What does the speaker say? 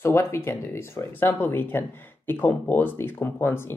So what we can do is, for example, we can decompose these components